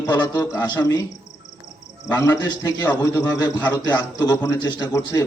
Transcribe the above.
পলাতক আসামি বাংলাদেশ থেকে অবৈধভাবে ভারতে আত্মগোপনের চেষ্টা করছে।